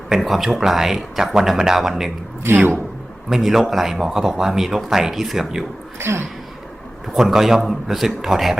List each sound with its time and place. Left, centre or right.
0.1 s speech: centre
3.2 s speech: centre
6.0 s a sound: right
7.2 s speech: centre